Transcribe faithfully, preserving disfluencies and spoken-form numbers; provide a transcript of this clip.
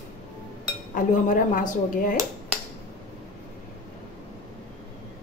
आलू हमारा माश हो गया है।